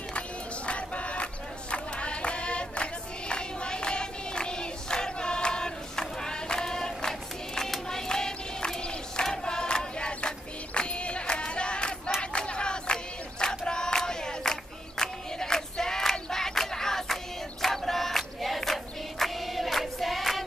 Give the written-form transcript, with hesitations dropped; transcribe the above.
الشربة رشوا على التاكسي ويميني الشربة، رشوا على التاكسي ويميني الشربة، يا زفيتي العراس بعد العصير جبرة، يا زفيتي العرسان بعد العصير جبرة، يا زفيتي العرسان.